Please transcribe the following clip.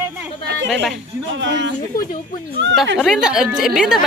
Bye bye. Da, rinda, binda.